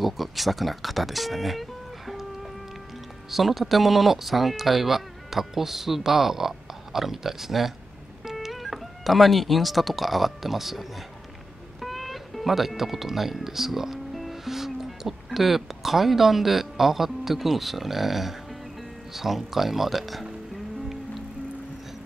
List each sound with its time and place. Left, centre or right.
0.0 s speech: centre